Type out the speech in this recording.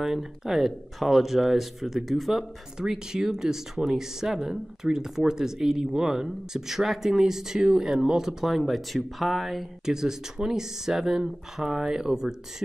I apologize for the goof up. 3 cubed is 27. 3 to the fourth is 81. Subtracting these two and multiplying by 2 pi gives us 27 pi over 2.